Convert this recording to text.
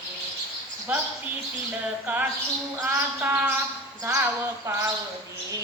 भक्ती तिलका तू आता धाव पाव.